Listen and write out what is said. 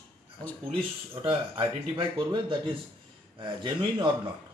এখন পুলিশ ওটা আইডেন্টিফাই করবে that is genuine or not.